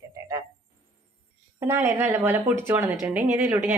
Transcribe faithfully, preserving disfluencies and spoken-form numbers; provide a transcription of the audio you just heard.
കേട്ടോ. അപ്പോൾ നാളികേരം നല്ലപോലെ പൊടിച്ച് കൊണ്ടുവന്നിട്ടുണ്ട്. ഇനി ഇതിലോട്ട് ഞാൻ